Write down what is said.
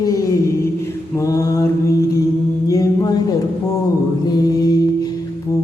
മാർവിരിഞ്ഞ മലർ പോലെ.